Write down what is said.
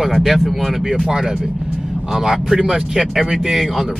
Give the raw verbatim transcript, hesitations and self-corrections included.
I definitely want to be a part of it. Um, I pretty much kept everything on the